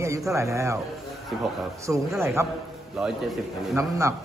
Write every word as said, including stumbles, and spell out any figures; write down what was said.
อายุเท่าไหร่แล้ว สิบหกครับ สูงเท่าไหร่ครับ ร้อยเจ็ดสิบ น้ำหนัก